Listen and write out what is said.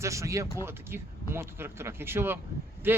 Це що є по таких мототракторах. Якщо вам